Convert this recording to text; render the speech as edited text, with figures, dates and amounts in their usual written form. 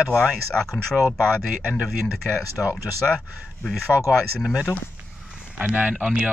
Headlights are controlled by the end of the indicator stalk just there, with your fog lights in the middle, and then on your